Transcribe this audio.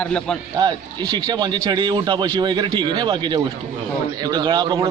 पण. हा, शिक्षा म्हणजे छडी, उठाबशी वगैरे ठीक आहे ना, बाकीच्या गोष्टी. इथं गळा पकडून.